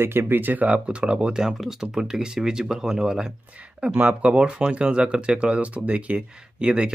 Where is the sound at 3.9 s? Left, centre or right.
Right.